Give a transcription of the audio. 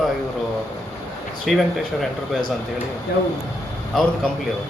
ಇವರು ಶ್ರೀ ವೆಂಕಟೇಶ್ವರ ಎಂಟರ್ಪ್ರೈಸ್ ಅಂತೇಳಿ. ಯಾವ? ಅವ್ರದ್ದು ಕಂಪ್ನಿ ಅವರು.